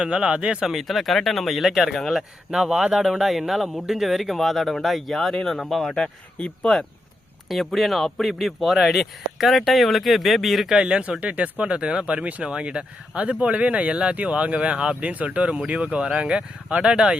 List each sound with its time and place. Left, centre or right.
0.0 s speech: centre
0.6 s speech: centre
2.1 s speech: centre
6.0 s speech: centre
7.4 s speech: centre
10.7 s speech: centre